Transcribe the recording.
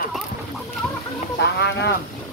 Tangan.